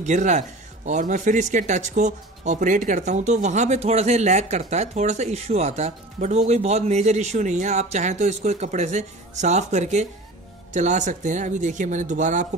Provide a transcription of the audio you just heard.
गिर रहा है और मैं फिर इसके टच को ऑपरेट करता हूँ तो वहाँ पे थोड़ा सा लैग करता है, थोड़ा सा इश्यू आता है, बट वो कोई बहुत मेजर इश्यू नहीं है। आप चाहें तो इसको एक कपड़े से साफ़ करके चला सकते हैं। अभी देखिए मैंने दोबारा आपको